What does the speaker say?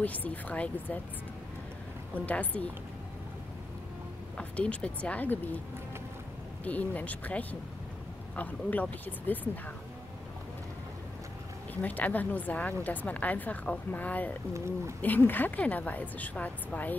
Durch sie freigesetzt und dass sie auf den Spezialgebieten, die ihnen entsprechen, auch ein unglaubliches Wissen haben. Ich möchte einfach nur sagen, dass man einfach auch mal in gar keiner Weise schwarz-weiß.